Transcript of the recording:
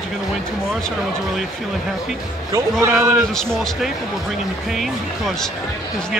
Going to win tomorrow, so everyone's really feeling happy. Rhode Island is a small state, but we're bringing the pain because this is the